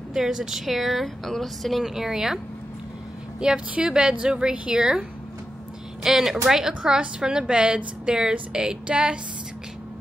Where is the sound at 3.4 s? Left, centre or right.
Centre.